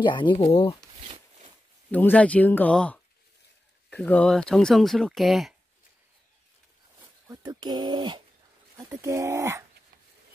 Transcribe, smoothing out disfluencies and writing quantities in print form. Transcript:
게 아니고 농사 지은 거 그거 정성스럽게. 어떡해 어떡해.